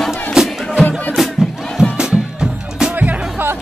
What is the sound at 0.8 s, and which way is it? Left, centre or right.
Music, left.